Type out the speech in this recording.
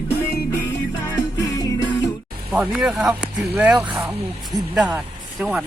ตอนนี้นะครับถึงแล้วขาหมูหินดาดจังหวัด